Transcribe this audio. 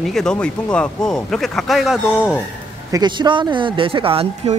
이게 너무 이쁜 것 같고, 이렇게 가까이 가도 되게 싫어하는 내세가 안